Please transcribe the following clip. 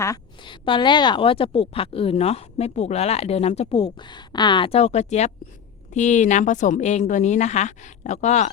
ตอนแรกอะว่าจะปลูกผักอื่นเนาะไม่ปลูกแล้วล่ะเดี๋ยวน้ำจะปลูก เจ้ากระเจี๊ยบ ที่น้ำผสมเองตัวนี้นะคะ แล้วก็